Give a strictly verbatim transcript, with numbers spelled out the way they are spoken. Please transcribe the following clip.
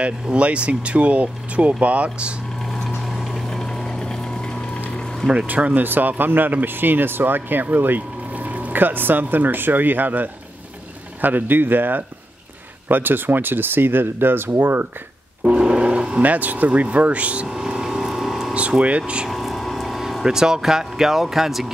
Lacing tool toolbox. I'm gonna turn this off. I'm not a machinist, so I can't really cut something or show you how to how to do that. But I just want you to see that it does work. And that's the reverse switch. But it's all got all kinds of